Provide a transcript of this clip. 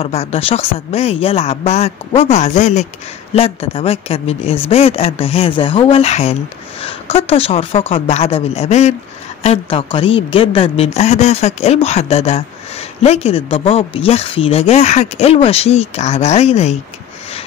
بأن شخصا ما يلعب معك، ومع ذلك لن تتمكن من إثبات أن هذا هو الحال. قد تشعر فقط بعدم الأمان. أنت قريب جدا من أهدافك المحددة، لكن الضباب يخفي نجاحك الوشيك عن عينيك.